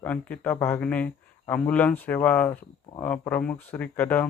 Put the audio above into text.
Ankita भागणे, ambulance सेवा प्रमुख श्री कदम.